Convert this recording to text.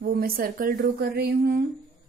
वो मैं circle draw कर रही हूँ।